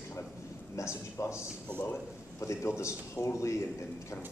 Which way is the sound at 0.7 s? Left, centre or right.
Left.